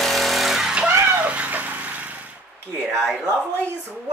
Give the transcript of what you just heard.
G'day lovelies,